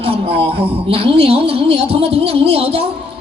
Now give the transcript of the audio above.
กัน อ๋อ หนังเหนียวหนังเหนียวทำไมถึงหนังเหนียวจ๊ะ